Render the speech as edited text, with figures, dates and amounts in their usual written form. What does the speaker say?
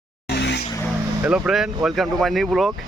Hello friend, welcome to my new blog.